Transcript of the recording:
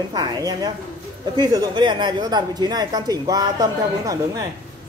Bên phải anh em nhé. Khi sử dụng cái đèn này chúng ta đặt vị trí này, căn chỉnh qua tâm theo hướng thẳng đứng này.